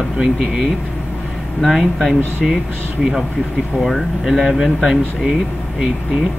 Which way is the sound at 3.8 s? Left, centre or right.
Centre.